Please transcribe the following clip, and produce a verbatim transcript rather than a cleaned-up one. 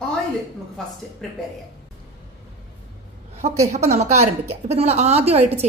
Oil നമുക്ക് first prepare ചെയ്യാം. Okay, അപ്പം നമുക്ക് ആരംഭിക്കാം. ഇപ്പം നമ്മൾ ആദ്യമായിട്ട്.